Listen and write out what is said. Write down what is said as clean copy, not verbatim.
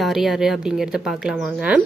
யார் யார் அப்படிங்கிறத பார்க்கலாம் வாங்க.